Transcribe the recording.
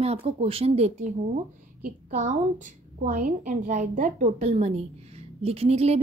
मैं आपको क्वेश्चन देती हूँ कि count coin and write the total money. लिखने के लिए।